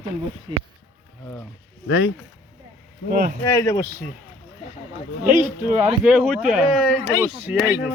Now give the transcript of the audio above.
এই যে বসছি। এই আর যে হইতে। এই যে বসছি, এই যে।